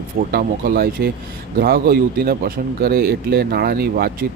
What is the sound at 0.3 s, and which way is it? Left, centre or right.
Speech, right.